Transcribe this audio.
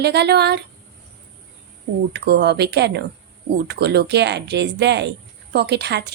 গেল আর। উটকো হবে কেন? উটকো লোকে অ্যাড্রেস দেয়। পকেট হাত।